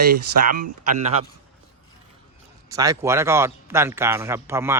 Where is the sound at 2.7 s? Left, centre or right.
Centre.